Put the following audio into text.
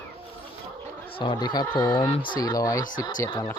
สวัสดีครับผม 417 แล้วล่ะ